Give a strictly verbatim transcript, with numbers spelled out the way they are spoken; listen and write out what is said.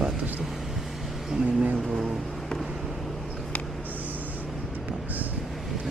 Sapatos to. May Melo box.